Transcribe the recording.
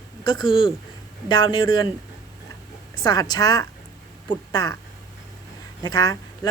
ก็คือดาวในเรือน สหัชชะ ปุตตะ นะคะ